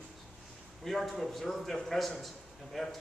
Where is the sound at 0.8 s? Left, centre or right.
Centre.